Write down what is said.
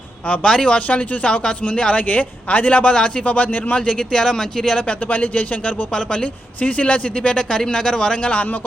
భారీ వర్షాలను చూసే అవకాశం ఉంది. అలాగే ఆదిలాబాద్, ఆసిఫాబాద్, నిర్మల్, జగిత్యాల, మంచిర్యాల, పెద్దపల్లి, జయశంకర్, భూపాలపల్లి, సిరిసిల్ల, సిద్దిపేట, కరీంనగర్, వరంగల్, హన్మకొండ.